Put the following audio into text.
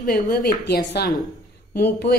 Wave വ്യത്യാസമാണ്, മൂപ്പ്.